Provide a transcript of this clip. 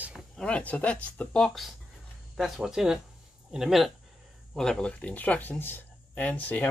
Alright, so that's the box. That's what's in it. In a minute, we'll have a look at the instructions and see how